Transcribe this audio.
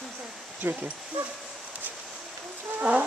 It's right there.